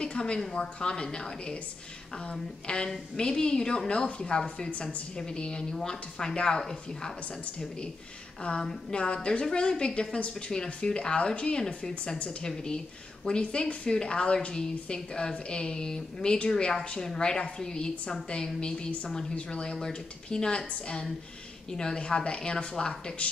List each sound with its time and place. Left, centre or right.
0.0 s a sound: left
0.6 s a woman's voice: left
2.6 s a woman's voice: left
8.4 s a woman's voice: left